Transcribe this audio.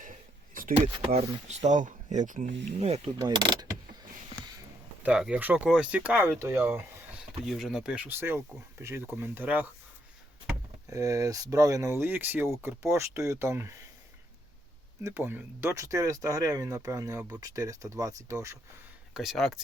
Стоїть гарно, став, як, ну, як тут має бути. Так, якщо когось цікавить, то я тоді вже напишу ссылку, пишіть в коментарях. Збрав я на OLX, Укрпоштою там, не пам'ятаю, до 400 гривень, напевне, або 420, того що якась акція.